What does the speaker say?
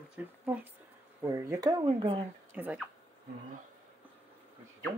Where you going, going? He's like, What you doing?